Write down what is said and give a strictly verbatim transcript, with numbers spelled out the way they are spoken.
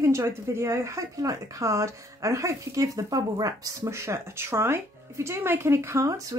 Enjoyed the video, hope you like the card, and I hope you give the bubble wrap smusher a try. If you do make any cards